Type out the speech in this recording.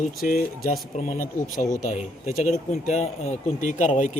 वाळूचे जास्त प्रमाणात उपसा होत आहे, त्याच्याकडे कोणतीही कारवाई केली?